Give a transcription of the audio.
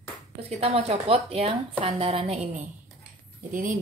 Terus kita mau copot yang sandarannya ini. Jadi ini.